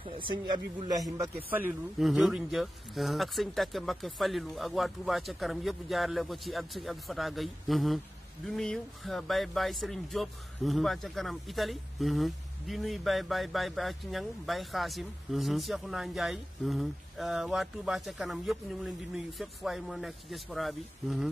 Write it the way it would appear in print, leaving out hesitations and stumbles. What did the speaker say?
Sëñ Abibullahi Mbakke Falilu, jëwriñ ja, ak sëñ Takke Mbakke Falilu ak waa Touba ca kanam yëpp, jaarale ko ci ak sëñ Abdou Fatah Gaye. Di nuyu Baye Serigne Diop, Touba ca kanam Italie. Di nuyu Baye ci Ñang, Baye Xaasim, sëñ Seexuna Njaay. Waa Touba ca kanam yëpp ñu ngi leen di nuyu fépp fu waay moo nekk ci diaspora bi.